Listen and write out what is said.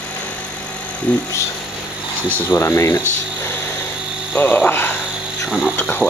Oops. This is what I mean. It's try not to